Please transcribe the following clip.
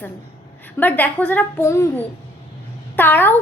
But দেখো যারা পঙ্গু তারাও।